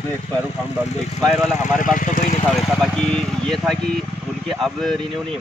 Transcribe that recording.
Expire farm डाल दिया। Expire वाला हमारे पास तो कोई नहीं था वैसा, बाकी ये था कि उनके अब रिन्यू नहीं।